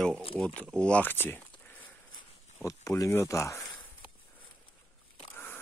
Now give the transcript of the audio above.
От Лахти, от пулемета.